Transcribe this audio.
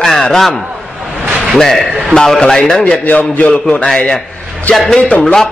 អារម្មណ៍ណែដល់កន្លែងហ្នឹងញាតិញោមយល់ខ្លួនឯងចិត្តនេះទម្លាប់។